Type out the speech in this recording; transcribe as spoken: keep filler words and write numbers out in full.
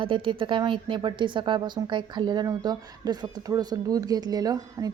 ते तर काय माहीत नाही, पण ते सकाळपासून काही खाल्लेलं नव्हतं, जस्ट फक्त थोडंसं दूध घेतलेलं आणि.